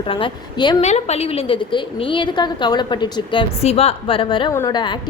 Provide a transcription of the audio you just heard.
சொல்கிறாங்க. என் மேலே பழி விழுந்ததுக்கு நீ எதுக்காக கவலைப்பட்டுட்டு இருக்க சிவா? வர வர உன்னோட ஆக்டிங்.